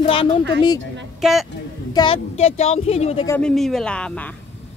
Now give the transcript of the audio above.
ร้านนู้นก็มีแกจองที่อยู่แต่แกไม่มีเวลามา